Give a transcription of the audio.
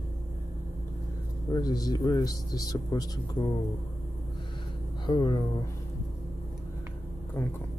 Where is it? Where is this supposed to go? Hello. Come, come.